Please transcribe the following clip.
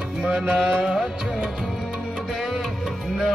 मला जगू दे.